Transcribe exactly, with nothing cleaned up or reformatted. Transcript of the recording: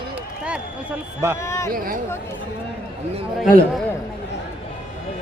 ಬಾ. ಹಲೋ.